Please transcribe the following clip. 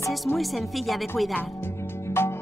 Es muy sencilla de cuidar.